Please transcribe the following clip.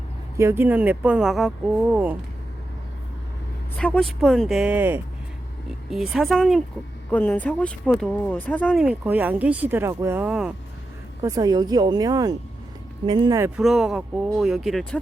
여기는 몇 번 와갖고 사고 싶었는데 이 사장님 거는 사고 싶어도 사장님이 거의 안 계시더라고요. 그래서 여기 오면 맨날 부러워갖고 여기를.